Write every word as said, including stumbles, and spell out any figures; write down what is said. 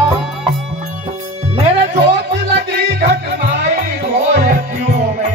मेरे जोत लगी घट माई हो अखियों में।